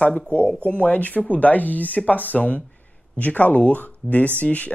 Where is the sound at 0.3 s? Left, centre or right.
Left.